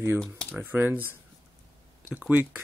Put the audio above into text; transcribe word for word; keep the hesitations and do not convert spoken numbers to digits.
Review, my friends. A quick.